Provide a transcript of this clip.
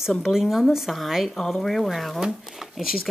Some bling on the side all the way around. And she's